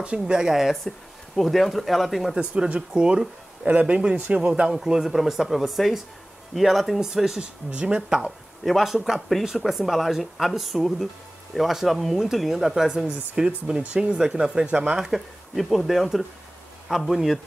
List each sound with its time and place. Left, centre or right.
0.3 s speech: centre
0.8 s speech: centre
2.3 s a man's voice: right
4.8 s speech: centre
7.7 s a man's voice: centre
8.6 s speech: centre
12.9 s a man's voice: centre
15.0 s speech: centre